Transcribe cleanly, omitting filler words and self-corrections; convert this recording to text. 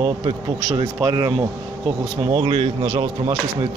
Opet pokušali da ispariramo koliko smo mogli, nažalost promašili smo i